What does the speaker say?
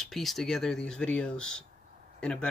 Piece together these videos in a better.